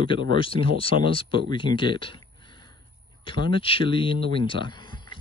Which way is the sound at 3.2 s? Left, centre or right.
Centre.